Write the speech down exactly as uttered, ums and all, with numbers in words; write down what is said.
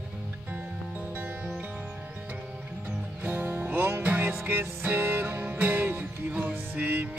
Como esquecer um beijo que você me